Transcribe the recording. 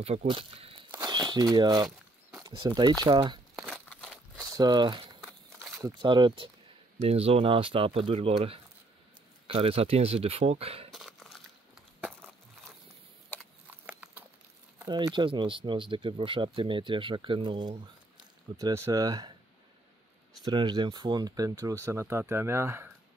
Făcut și sunt aici să-ți arăt din zona asta a pădurilor care sunt atinse de foc. Aici nu sunt decât vreo 7 metri, așa că nu trebuie să strângi din fund pentru sănătatea mea.